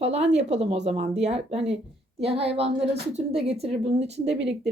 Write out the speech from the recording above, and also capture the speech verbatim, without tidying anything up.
Falan yapalım o zaman. Diğer hani diğer hayvanların sütünü de getirir, bunun içinde biriktirir.